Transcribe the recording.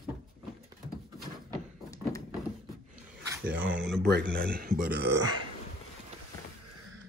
Yeah, I don't want to break nothing, but.